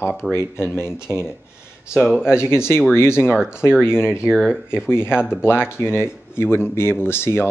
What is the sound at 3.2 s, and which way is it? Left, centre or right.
Speech, centre.